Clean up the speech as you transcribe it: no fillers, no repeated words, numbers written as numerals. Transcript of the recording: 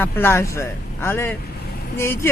Na plażę, ale nie idziemy.